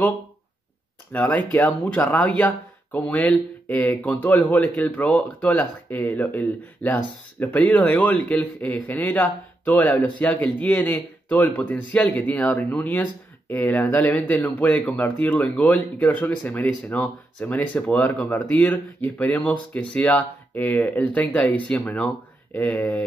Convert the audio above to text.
La verdad es que da mucha rabia como él, con todos los goles que él probó, todos los peligros de gol que él genera, toda la velocidad que él tiene, todo el potencial que tiene Darwin Núñez, lamentablemente él no puede convertirlo en gol y creo yo que se merece, ¿no? Se merece poder convertir y esperemos que sea el 30 de diciembre, ¿no?